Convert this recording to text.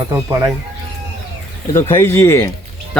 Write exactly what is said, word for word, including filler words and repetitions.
તો પડાય. એ તો ખાઈ જઈએ.